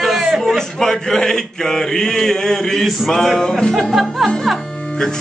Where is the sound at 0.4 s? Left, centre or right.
Centre.